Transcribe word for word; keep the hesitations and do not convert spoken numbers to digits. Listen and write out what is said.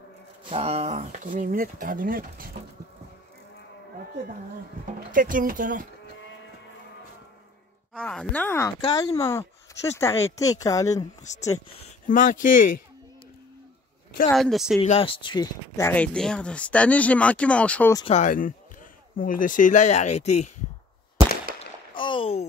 Dans combien de minutes? Dans deux minutes. Ok, dans quelques minutes, non. Ah non, quand ils m'ont juste arrêté, Colin. C'était manqué. Colin de celui-là, si tu d'arrêter. Merde, cette année, j'ai manqué mon chose, Colin. Mon de celui-là, il a arrêté. Oh!